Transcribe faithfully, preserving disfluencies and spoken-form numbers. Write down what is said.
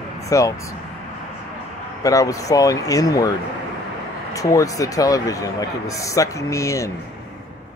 Felt. But I was falling inward towards the television, like it was sucking me in.